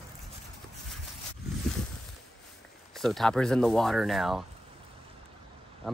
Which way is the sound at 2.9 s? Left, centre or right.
Centre.